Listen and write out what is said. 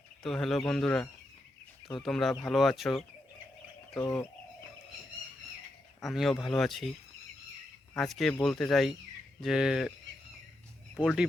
তো হ্যালো বন্ধুরা, তো তোমরা ভালো আছো? তো আমিও ভালো আছি। আজকে বলতে চাই যে পোলট্রি।